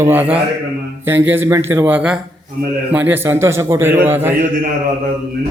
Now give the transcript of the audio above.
ಇರುವಾಗ, ಕಾರ್ಯಕ್ರಮ, ಎಂಗೇಜ್ಮೆಂಟ್ ಇರುವಾಗ, ಆಮೇಲೆ ಮನೆ ಸಂತೋಷ ಕೊಟ್ಟು ಇರುವಾಗ. 50 ದಿನ.